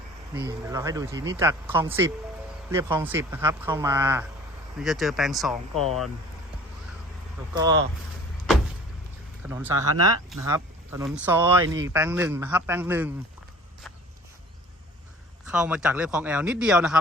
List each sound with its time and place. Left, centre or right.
0.3 s speech: centre
9.4 s speech: centre
9.7 s speech: right
10.2 s speech: centre
15.4 s speech: centre